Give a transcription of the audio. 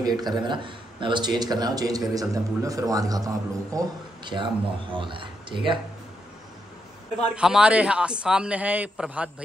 Wait कर रहे हैं मेरा, मैं बस चेंज करना हूँ, चेंज करके चलते हैं पूल में, फिर वहाँ दिखाता हूँ आप लोगों को क्या माहौल है, ठीक है। हमारे सामने है प्रभात।